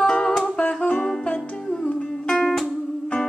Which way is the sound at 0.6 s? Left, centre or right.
Left.